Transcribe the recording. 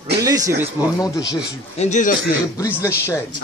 Release you this morning. Au nom de Jésus. In Jesus' name. Je brise les chaînes.